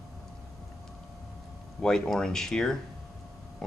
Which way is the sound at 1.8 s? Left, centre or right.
Centre.